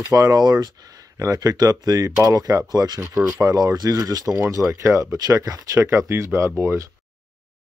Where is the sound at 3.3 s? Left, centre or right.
Right.